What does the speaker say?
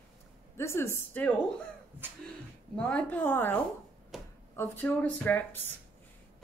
This is still my pile of Tilda scraps.